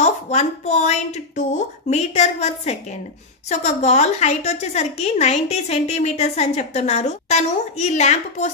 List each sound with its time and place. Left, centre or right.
0.0 s a woman's voice: left